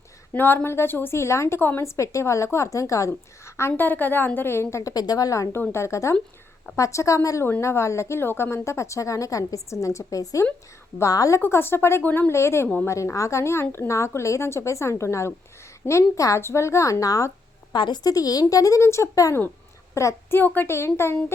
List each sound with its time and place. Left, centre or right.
0.3 s a woman's voice: left
11.3 s a woman's voice: left
17.7 s a child's voice: left
20.3 s a woman's voice: left